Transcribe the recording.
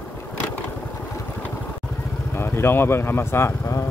ພີ່ນ້ອງມາເບິ່ງທຳມະຊາດ